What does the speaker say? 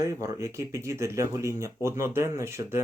Шейвер, який підійде для гоління одноденної, щоденної.